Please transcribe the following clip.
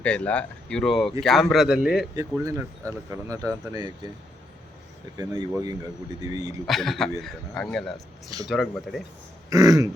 ಇಲ್ಲ, ಇವರು ಕ್ಯಾಮ್ರಾದಲ್ಲಿ. ಯಾಕೆ ಒಳ್ಳೆ ನಟ ಅಲ್ಲ, ಖಳನಟ ಅಂತಾನೆ ಯಾಕೆ? ಯಾಕೆನೋ ಇವಾಗ ಹಿಂಗೆ ಆಗ್ಬಿಟ್ಟಿದೀವಿ, ಈ ಲುಕ್ಕಲ್ಲಿದ್ದೀವಿ ಅಂತನಾ? ಹಂಗಲ್ಲ, ಸ್ವಲ್ಪ ಜೋರಾಗಿ ಮಾತಾಡಿ.